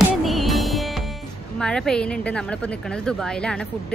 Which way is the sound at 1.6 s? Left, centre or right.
Centre.